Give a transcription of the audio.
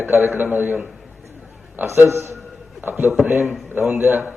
कार्यक्रमाला येऊन असंच आपलं प्रेम राहून द्या.